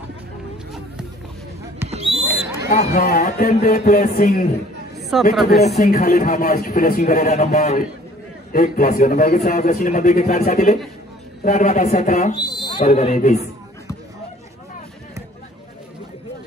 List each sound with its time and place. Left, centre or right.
1.9 s basketball bounce: right
2.4 s buzzer: centre
2.7 s a man's voice: left
5.1 s speech: centre
5.8 s a man's voice: left
12.4 s speech: centre